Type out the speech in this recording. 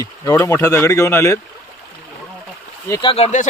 एवढा मोठा दगड घेऊन आलेत. एका गर्द्या.